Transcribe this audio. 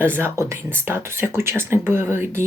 За один статус як учасник бойових дій.